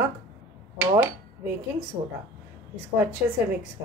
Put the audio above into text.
और baking soda. इसको अच्छे से मिक्स कर।